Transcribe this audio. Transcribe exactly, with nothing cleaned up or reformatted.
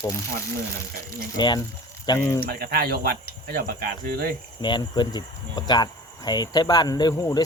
ผม ฮอดมือนั่นก็อิหยังก็ แมนจัง มันกระท่ายกวัดเขาเจะประกาศซื้อเลย แมนเพิ่นสิประกาศให้ไทบ้านได้ฮู้ได้